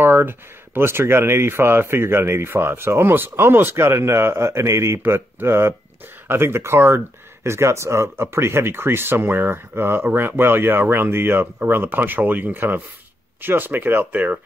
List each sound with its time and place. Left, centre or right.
0.0 s speech: right